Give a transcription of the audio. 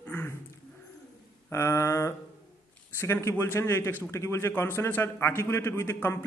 সেখানে কি বলছেন যে এই টেক্সট বুকটা কি বলছে, consonants are articulated with a complete.